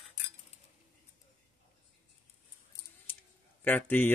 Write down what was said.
Got the